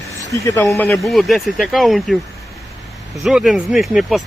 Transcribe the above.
Скільки там у мене було 10 аккаунтів, жоден з них не.